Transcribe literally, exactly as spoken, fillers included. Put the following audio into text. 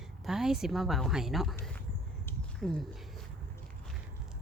ไผสิมาเว้าให้เนาะ อืม